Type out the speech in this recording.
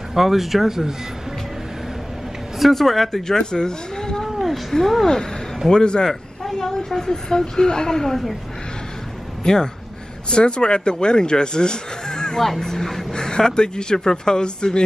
All these dresses. Since we're at the dresses. Oh my gosh, look. What is that? That yellow dress is so cute. I got to go in here. Yeah. Since we're at the wedding dresses. What? I think you should propose to me.